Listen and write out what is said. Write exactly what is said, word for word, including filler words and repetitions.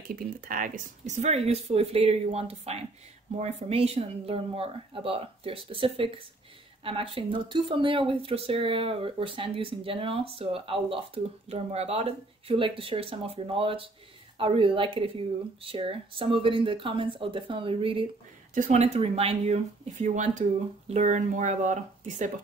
Keeping the tag is, is very useful if later you want to find more information and learn more about their specifics. I'm actually not too familiar with Drosera or, or sundews in general, so I'd love to learn more about it. If you'd like to share some of your knowledge, I really like it if you share some of it in the comments. I'll definitely read it. Just wanted to remind you, if you want to learn more about this type of